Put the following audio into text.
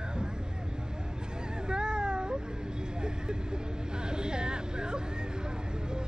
Bro. Yeah, bro.